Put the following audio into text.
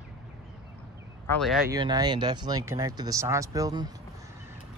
Probably at UNA and definitely connected to the science building.